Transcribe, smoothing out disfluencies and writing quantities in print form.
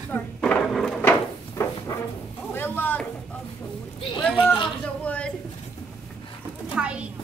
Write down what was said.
Willa of the Wood. Tight.